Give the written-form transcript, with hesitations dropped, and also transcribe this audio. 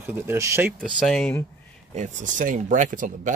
Because they're shaped the same, and it's the same brackets on the back.